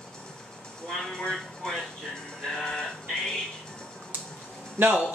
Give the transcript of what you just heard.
One word question. Age? No.